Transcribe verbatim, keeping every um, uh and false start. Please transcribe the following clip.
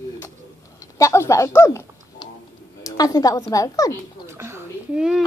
That was very good. I think that was very good. Mm.